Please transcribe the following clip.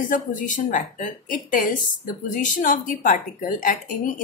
Is the position vector. It tells the position of the particle at any